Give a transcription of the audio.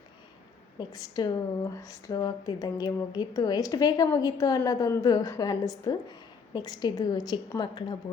Next slow ಆಗ್ತಿದ್ದಂಗೆ ಮುಗೀತು. ಎಷ್ಟು ಬೇಗ ಮುಗೀತು ಅನ್ನೋದೊಂದು ಅನ್ನಿಸ್ತು. ನೆಕ್ಸ್ಟ್ ಇದು ಚಿಕ್ಕ ಮಕ್ಕಳ.